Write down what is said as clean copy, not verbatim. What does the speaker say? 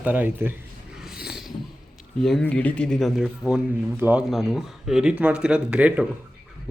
ಥರ ಐತೆ. ಹೆಂಗೆ ಹಿಡಿತಿದ್ದೀನಿ ಅಂದರೆ ಫೋನ್ ವ್ಲಾಗ್ ನಾನು ಎಡಿಟ್ ಮಾಡ್ತಿರೋದು ಗ್ರೇಟು.